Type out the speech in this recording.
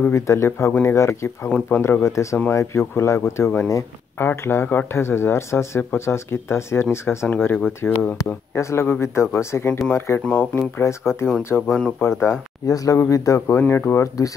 लघुवित्तले फागुन 11 देखि फागुन 15 गतेसम्म आइपिओ खुलाएको थियो भने 8,28,750 किता सेयर निष्कासन गरेको थियो। यस लघुवित्तको सेकेन्डरी मार्केटमा ओपनिङ प्राइस कति हुन्छ भन्नुपर्दा यस लघुवित्तको नेटवर्थ।